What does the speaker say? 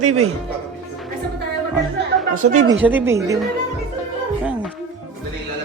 TV. Asa ba tayo? Sa TV, sa TV. Di ba? Ayan.